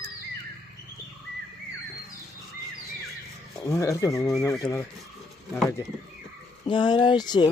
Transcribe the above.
ഇറച്ചി വേണോ മറ്റന്നാൾ ഞായറാഴ്ച? ഞായറാഴ്ച.